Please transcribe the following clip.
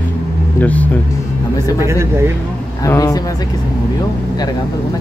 Yo sé. A mí se me hace, Ahí, ¿no? A mí se me hace que se murió cargando alguna.